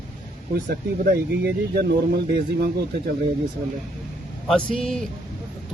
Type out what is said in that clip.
کوئی سختی ودھائی گئی ہے جی جاں نارمل ڈیز دی وانگو اوتھے چل رہیا جی اس ویلے؟ اسیں۔